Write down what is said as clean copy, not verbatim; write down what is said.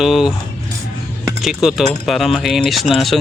So check ko to para makinis na. So.